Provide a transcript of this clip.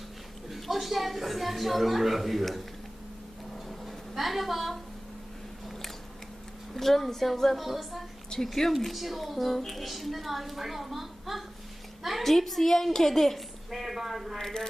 Hoş geldiniz, iyi Yarım akşamlar. bırakıyor. Merhaba. Dur anne, sen uzatma. Bağlasak Çekiyor mu? 3 yıl oldu eşimden ayrılalı ama. Hah. Merhaba. Cips yiyen kedi. Merhaba Zahide.